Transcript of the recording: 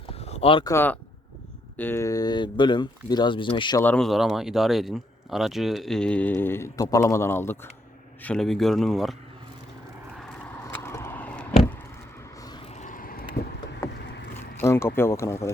Arka bölüm biraz bizim eşyalarımız var ama idare edin. Aracı toparlamadan aldık. Şöyle bir görünüm var. Ön kapıya bakın arkadaşlar.